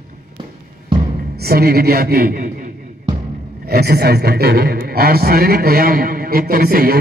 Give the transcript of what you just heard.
सभी विद्यार्थी एक्सरसाइज करते हुए और शारीरिक व्यायाम एक तरह से।